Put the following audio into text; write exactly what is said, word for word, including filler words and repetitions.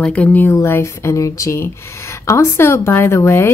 Like a new life energy. Also, by the way,